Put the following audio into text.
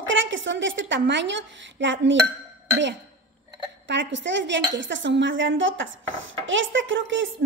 Crean que son de este tamaño. Miren, vean. Para que ustedes vean que estas son más grandotas. Esta creo que es...